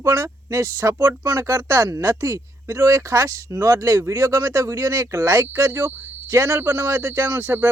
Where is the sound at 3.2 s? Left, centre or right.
Right.